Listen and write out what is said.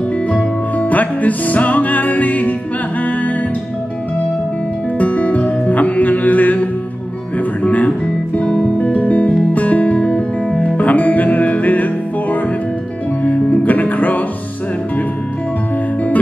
Like this song I leave behind. I'm gonna live forever now. I'm gonna live forever. I'm gonna cross that river.